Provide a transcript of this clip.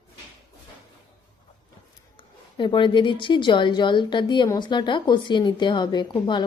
এরপরে দিয়ে দিচ্ছি জল। জলটা দিয়ে মশলাটা কষিয়ে নিতে হবে খুব ভালো।